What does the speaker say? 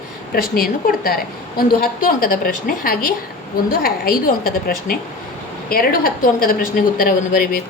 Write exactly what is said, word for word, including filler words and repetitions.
ಪ್ರಶ್ನೆಯನ್ನು ಕೊಡ್ತಾರೆ. ಒಂದು ಹತ್ತು ಅಂಕದ ಪ್ರಶ್ನೆ, ಹಾಗೆ ಒಂದು ಐದು ಅಂಕದ ಪ್ರಶ್ನೆ. ಎರಡು ಹತ್ತು ಅಂಕದ ಪ್ರಶ್ನೆಗೆ ಉತ್ತರವನ್ನು ಬರೀಬೇಕು.